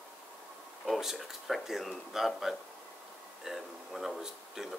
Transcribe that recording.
Always expecting that, but when I was doing the